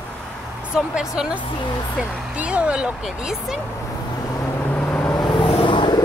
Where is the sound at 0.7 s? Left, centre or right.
Centre.